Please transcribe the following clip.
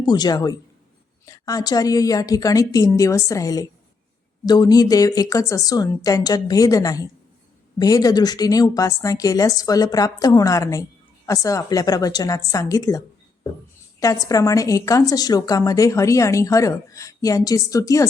पूजा होई. आचार्य या ठिकाणी 3 दिवस राहिले. दोन्ही देव एकच असून त्यांच्यात भेद नाही. भेददृष्टीने उपासना केल्यास फल प्राप्त होणार नाही, असं आपल्या प्रवचनात सांगितलं. त्याचप्रमाणे एकाच श्लोकामध्ये हरी आणि हर यांची स्तुती.